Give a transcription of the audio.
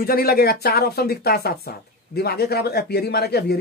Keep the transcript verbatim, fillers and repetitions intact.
ही लगेगा, चार ऑप्शन दिखता है साथ साथ, दिमागे खराब, एपियरी मारा कि अभियरी।